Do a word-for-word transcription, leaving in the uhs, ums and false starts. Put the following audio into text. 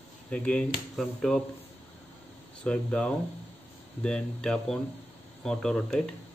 Again from top, swipe down, then tap on auto rotate.